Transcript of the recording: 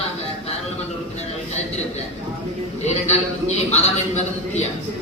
பாராளுமன்ற உறுப்பினர்கள் கருத்திருக்கிறார். ஏனென்றால் இங்கே மதம் என்பது முக்கியம்.